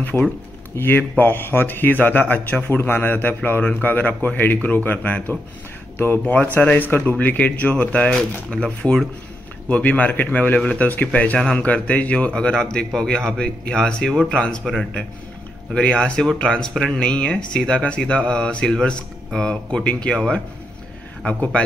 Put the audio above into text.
Food ये बहुत ही ज़्यादा अच्छा फूड माना जाता है फ्लावरहॉर्न का, अगर आपको हेड ग्रो करना है तो। बहुत सारा इसका डुप्लीकेट जो होता है मतलब फूड, वो भी मार्केट में अवेलेबल होता है, उसकी पहचान हम करते हैं। जो अगर आप देख पाओगे यहाँ पे, यहाँ से वो ट्रांसपेरेंट है, अगर यहाँ से वो ट्रांसपेरेंट नहीं है, सीधा का सीधा सिल्वर कोटिंग किया हुआ है, आपको।